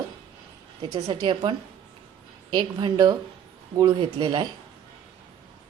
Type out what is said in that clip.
त्याच्यासाठी आपण एक भांडं गूळ घेतलेला आहे.